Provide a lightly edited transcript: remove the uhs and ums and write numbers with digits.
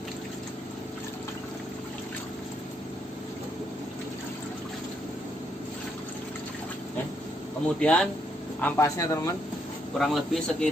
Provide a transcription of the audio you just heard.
Kemudian ampasnya teman-teman kurang lebih